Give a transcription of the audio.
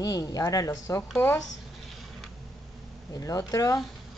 Y ahora los ojos. El otro.